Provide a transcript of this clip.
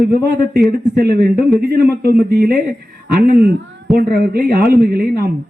விவாதத்தை எடுத்து செல்ல வேண்டும். வெகுஜன மக்கள் மத்தியிலே அண்ணன் போன்றவர்களை, ஆளுமைகளை நாம்